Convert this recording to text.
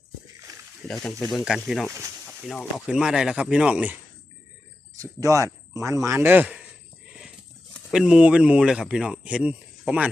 เดี๋ยวจั่งไปเบิ่งกันพี่น้อง ครับพี่น้อง เอาขึ้นมาได้แล้วครับพี่น้องนี่ สุดยอด หมานๆ เด้อ เป็นหมู่เป็นหมู่เลยครับพี่น้อง เห็นประมาณ